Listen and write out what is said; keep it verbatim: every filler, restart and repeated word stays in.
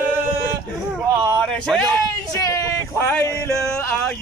我的新年快乐啊！